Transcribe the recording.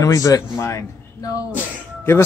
A wee bit. Sick mind. No. Give us.